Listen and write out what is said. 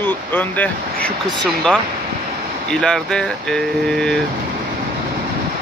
Önde şu kısımda ileride.